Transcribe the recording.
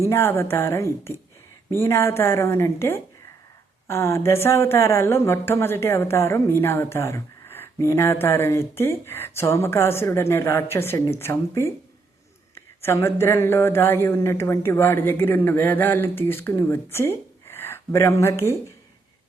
మీనావతారం ఎత్తి. మీనావతారం అని అంటే దశావతారాల్లో మొట్టమొదటి అవతారం మీనావతారం. మీనావతారం ఎత్తి సోమకాసురుడు అనే రాక్షసుడిని చంపి సముద్రంలో దాగి ఉన్నటువంటి వాడి దగ్గర ఉన్న వేదాలను తీసుకుని వచ్చి బ్రహ్మకి